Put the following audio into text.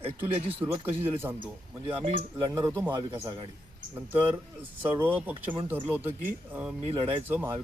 Actually याची सुरुवात कशी झाली सांगतो. म्हणजे आम्ही लढणार होतो महाविकास आघाडी. नंतर सर्व पक्ष म्हणून ठरलं होतं की मी लढायचं महाविकास.